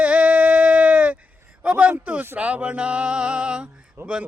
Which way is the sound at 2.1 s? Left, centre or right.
Right.